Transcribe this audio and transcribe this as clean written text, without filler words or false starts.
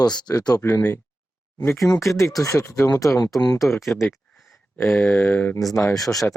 Топливний. Як йому кирдик, то все, то мотору кирдик. Не знаю, що ще там.